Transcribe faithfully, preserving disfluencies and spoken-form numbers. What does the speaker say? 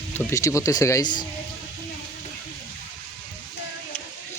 তো বৃষ্টি পড়তেছে গাইস।